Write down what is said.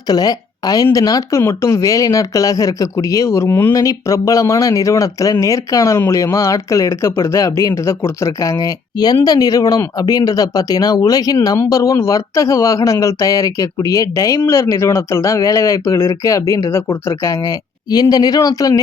5 நாட்கள் மட்டும் வேலை நாட்களாக இருக்கக்கூடிய ஒரு முன்னணி பிரபலமான நிறுவனத்தில் நேர்காணல் மூலியமாக ஆட்கள் எடுக்கப்படுது அப்படின்றத கொடுத்துருக்காங்க. எந்த நிறுவனம் அப்படின்றத பார்த்தீங்கன்னா, உலகின் நம்பர் 1 வர்த்தக வாகனங்கள் தயாரிக்கக்கூடிய டைம்லர் நிறுவனத்தில் தான் வேலைவாய்ப்புகள் இருக்குது அப்படின்றத கொடுத்துருக்காங்க. இந்த நிறுவனத்தில்.